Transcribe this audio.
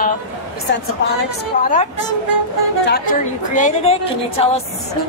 The Sensaphonics product. Doctor, you created it. Can you tell us